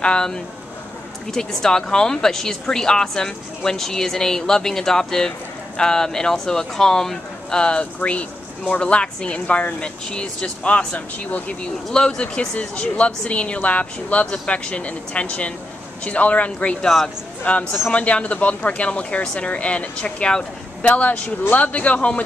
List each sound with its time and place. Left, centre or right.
0.0 s a woman's voice: centre
10.0 s a woman's voice: centre
10.9 s speech: left
11.9 s speech: centre
14.2 s a woman's voice: centre
16.8 s a woman's voice: centre
17.5 s speech: left
19.2 s a woman's voice: centre
19.5 s speech: left